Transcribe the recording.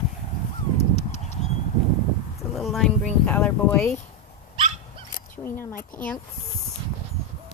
It's a little lime green collar boy chewing on my pants.